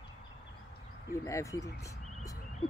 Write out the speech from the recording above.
In Afrique.